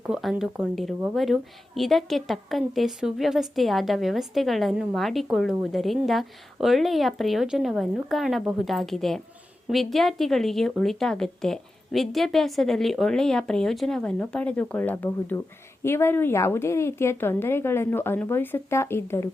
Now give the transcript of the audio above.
ಅಂದುಕೊಂಡಿರುವವರು ಇದಕ್ಕೆ ತಕ್ಕಂತೆ ಸುವ್ಯವಸ್ಥೆಯಾದ ವ್ಯವಸ್ಥೆಗಳನ್ನು ಮಾಡಿಕೊಳ್ಳುವುದರಿಂದ ಒಳ್ಳೆಯ ಪ್ರಯೋಜನವನ್ನು ಕಾಣಬಹುದಾಗಿದೆ. ವಿದ್ಯಾರ್ಥಿಗಳಿಗೆ ಒಳಿತಾಗುತ್ತೆ. ವಿದ್ಯಾಭ್ಯಾಸದಲ್ಲಿ ಒಳ್ಳೆಯ ಪ್ರಯೋಜನವನ್ನು ಪಡೆದುಕೊಳ್ಳಬಹುದು. ಇವರು ಯಾವುದೇ ರೀತಿಯ ತೊಂದರೆಗಳನ್ನು ಅನುಭವಿಸುತ್ತಾ ಇದ್ದರೂ.